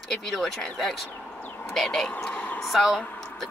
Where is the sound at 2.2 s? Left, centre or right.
Left.